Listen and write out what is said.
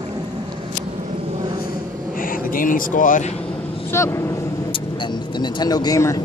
The gaming squad. What's up? And the Nintendo gamer.